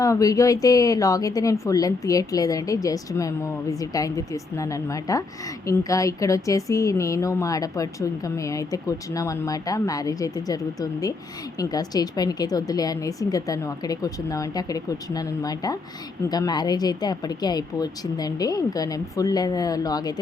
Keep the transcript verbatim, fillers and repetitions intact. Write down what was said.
Video అయితే log అయితే నేను ఫుల్ లెంత్ తీయట్లేదండి, జస్ట్ మేము విజిట్ అయింది తీస్తున్నాను అనమాట. ఇంకా ఇక్కడ వచ్చేసి నేను మా ఆడపడుచు ఇంకా మేమైతే కూర్చున్నాం అనమాట. మ్యారేజ్ అయితే జరుగుతుంది. ఇంకా స్టేజ్ పైనకైతే వద్దులే అనేసి ఇంకా తను అక్కడే కూర్చుందామంటే అక్కడే కూర్చున్నాను అనమాట. ఇంకా మ్యారేజ్ అయితే అప్పటికే అయిపోవచ్చిందండి. ఇంకా నేను ఫుల్ లాగ్ అయితే.